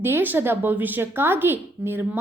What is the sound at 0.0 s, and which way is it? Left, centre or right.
A woman's voice, right.